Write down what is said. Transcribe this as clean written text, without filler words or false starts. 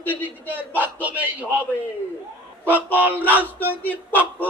প্রতিনিধিদের মাধ্যমেই হবে। সকল রাজনৈতিক পক্ষ।